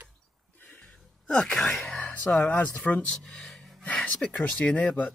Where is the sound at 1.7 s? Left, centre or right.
Centre.